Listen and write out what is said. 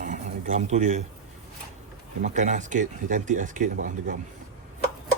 Gam tu dia makan lah sikit, dia cantik lah sikit nampak dia gam.